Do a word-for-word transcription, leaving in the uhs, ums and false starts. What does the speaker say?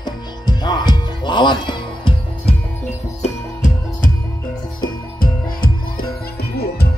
Nah, lawan.